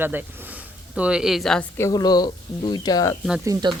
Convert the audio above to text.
দেয়। তো এই যে আজকে হলো 2টা না 3টা।